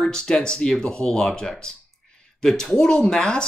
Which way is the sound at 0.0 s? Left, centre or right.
Centre.